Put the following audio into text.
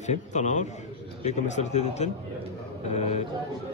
15 ár, bikarmeistaratitillinn.